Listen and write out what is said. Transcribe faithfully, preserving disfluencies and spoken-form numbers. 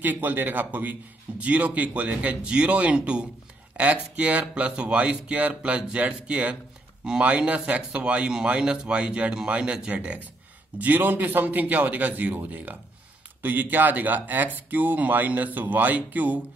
के इक्वल दे रखा आपको भी, जीरो के इक्वल दे रखा है। Zero into x square plus y square plus z square minus x y minus y z minus z x. Zero into something क्या हो जाएगा, जीरो हो जाएगा। तो ये क्या आ जाएगा, x cube minus y cube।